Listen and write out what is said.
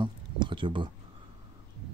Хотя бы.